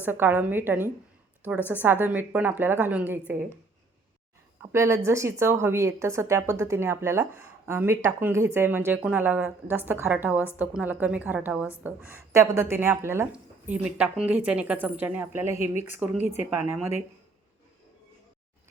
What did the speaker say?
काळं मीठ आणि थोडंसं साधं मीठ पण आपल्याला घालून घ्यायचं आहे. आपल्याला जशी चव हवी आहे तसं त्या पद्धतीने आपल्याला मीठ टाकून घ्यायचं आहे. म्हणजे कुणाला जास्त खारट हवं असतं, कुणाला कमी खारट हवं असतं, त्या पद्धतीने आपल्याला हे मीठ टाकून घ्यायचं आहे आणि एका चमच्याने आपल्याला हे मिक्स करून घ्यायचं आहे पाण्यामध्ये.